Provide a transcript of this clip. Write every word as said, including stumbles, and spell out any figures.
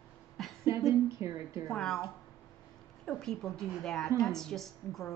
Seven characters. Wow. How do people do that? That's just gross.